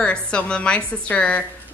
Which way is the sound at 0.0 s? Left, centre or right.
Centre.